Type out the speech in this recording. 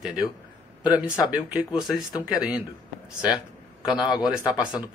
Entendeu? Para mim saber o que que vocês estão querendo, certo? O canal agora está passando